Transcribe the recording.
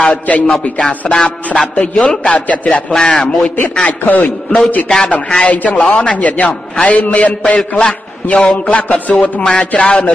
កើតចេញមកពីការស្ដាប់ ស្ដាប់ទៅយល់ កើតចិត្តជ្រះថ្លា មួយទៀតអាចឃើញដូចជាការដង្ហែអញ្ចឹង ល្អណាស់ញាតិញោម។ ហើយមានពេលខ្លះញោមខ្លះគាត់សួរអាត្មាច្រើន។